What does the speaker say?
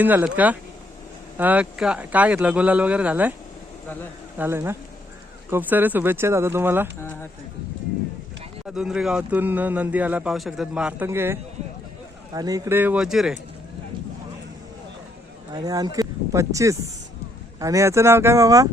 झालेत का? काय घेतलं? गुलाल वगैरे झालंय? झालंय ना. खूप सारे शुभेच्छा दादा तुम्हाला. दुंद्री गावातून नंदी आला पाहू शकतात. मार्तंगे आहे आणि इकडे वजीर आहे आणि आणखी 25. आणि याचं नाव काय मामा?